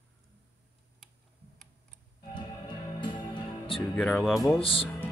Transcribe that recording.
To get our levels.